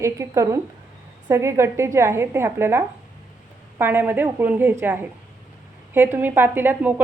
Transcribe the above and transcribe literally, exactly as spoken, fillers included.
एक एक करून सगळे गट्टे जे आहेत ते आपल्याला पाण्यामध्ये उकळून घ्यायचे आहेत. हे तुम्ही पातेल्यात मोकळं.